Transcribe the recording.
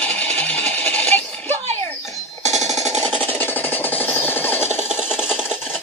Expired!